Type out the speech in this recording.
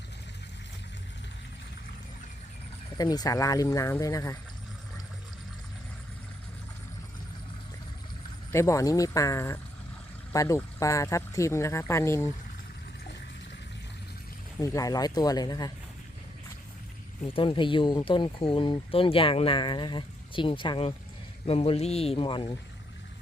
ก็จะมีศาลาริมน้ำด้วยนะคะ ในบ่อนี้มีปลาดุกปลาทับทิมนะคะปลานิล มีหลายร้อยตัวเลยนะคะ มีต้นพยูงต้นคูนต้นยางนานะคะ ชิงชัง มัมเบอรี่หม่อน